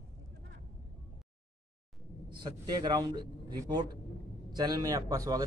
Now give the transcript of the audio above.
सत्य ground report channel में आपका स्वागत।